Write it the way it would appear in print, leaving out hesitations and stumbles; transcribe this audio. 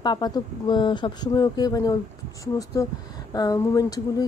পাপা তো সবসময় ওকে মানে ওই সমস্ত মুমেন্টগুলোই।